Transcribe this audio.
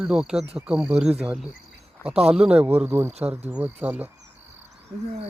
डोक्यात जखम बरी झाली. आता आलं नाही वर, 2-4 दिवस झालं.